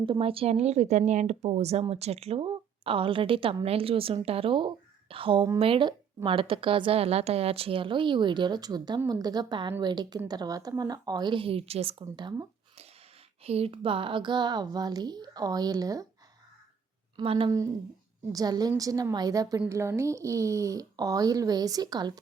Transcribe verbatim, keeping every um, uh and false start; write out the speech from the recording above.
To my channel Rithanya and Pooja ముచ్చట్లు. Already thumbnail చూసుంటారు. Home made మడత కాజా ఎలా తయారు చేయాలో ఈ వీడియోలో చూద్దాం. ముందుగా ప్యాన్ వేడెక్కిన తర్వాత మనం ఆయిల్ హీట్ చేసుకుంటాము. హీట్ బాగా అవ్వాలి ఆయిల్. మనం జల్లించిన మైదా పిండిలోని ఈ ఆయిల్ వేసి కలుపు.